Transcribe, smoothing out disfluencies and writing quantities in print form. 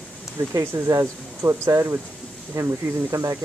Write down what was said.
The cases, as Flip said, with him refusing to come back.